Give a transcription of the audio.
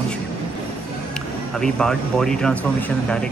अभी body transformation direct.